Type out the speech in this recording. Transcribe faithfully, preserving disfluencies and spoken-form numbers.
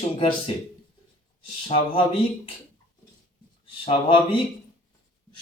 সংখ্যার সেট, স্বাভাবিক স্বাভাবিক।